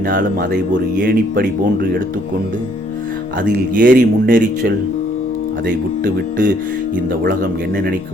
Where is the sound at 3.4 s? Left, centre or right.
Right.